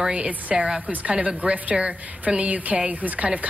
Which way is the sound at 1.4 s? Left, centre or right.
Right.